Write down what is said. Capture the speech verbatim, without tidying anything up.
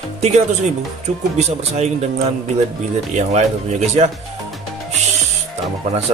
tiga ratus ribu cukup bisa bersaing dengan biled-biled yang lain tentunya guys ya. Shh, tambah penasaran.